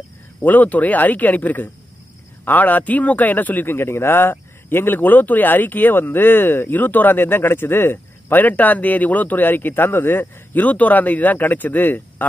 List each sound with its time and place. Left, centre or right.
0.4 s a man's voice: left